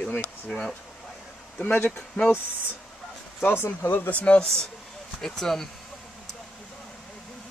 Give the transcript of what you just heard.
Let me zoom out. The Magic Mouse. It's awesome. I love this mouse. It's